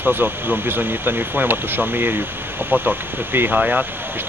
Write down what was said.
Azzal tudom bizonyítani, hogy folyamatosan mérjük a patak pH-ját, és